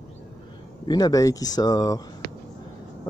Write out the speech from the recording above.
Une abeille qui sort.